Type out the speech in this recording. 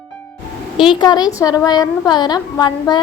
ഈ കറി ചെറുപയറിന് പകരം വൺപയർ.